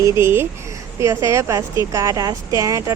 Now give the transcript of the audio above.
လေးတွေပြီးတော့ဆယ်ရွက်ပါစတစ်ကာဒါ stand။